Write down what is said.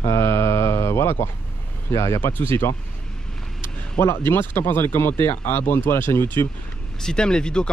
Voilà quoi. Il n'y a pas de souci, toi. Voilà, dis-moi ce que tu en penses dans les commentaires. Abonne-toi à la chaîne YouTube. Si t'aimes les vidéos comme